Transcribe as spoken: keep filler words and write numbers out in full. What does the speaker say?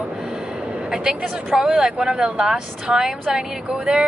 I think this is probably like one of the last times that I need to go there.